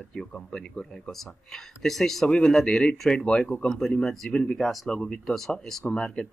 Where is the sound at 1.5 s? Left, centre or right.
Centre.